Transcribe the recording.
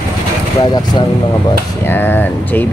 Products namin mga boss. Yan, JB.